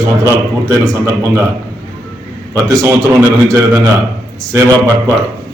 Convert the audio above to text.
సంవత్సరాలు పూర్తయిన సందర్భంగా ప్రతి సంవత్సరం నిర్వహించే విధంగా సేవా బట్వాడ్.